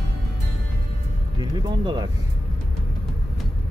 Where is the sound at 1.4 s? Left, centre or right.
Centre.